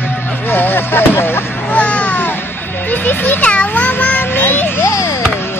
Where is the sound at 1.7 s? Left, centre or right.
Left.